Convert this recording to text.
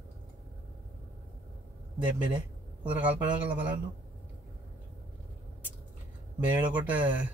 දැම්මේ නෑ. හොඳට කල්පනා කරලා බලන්න. මේ වෙනකොට.